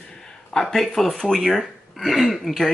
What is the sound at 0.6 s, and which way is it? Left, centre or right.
Speech, centre.